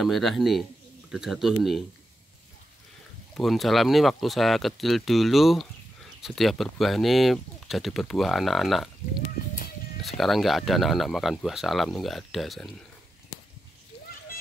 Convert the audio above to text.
Merah ini udah jatuh ini. Pohon salam ini waktu saya kecil dulu setiap berbuah ini jadi berbuah anak-anak. Sekarang nggak ada anak-anak makan buah salam, itu nggak ada, San.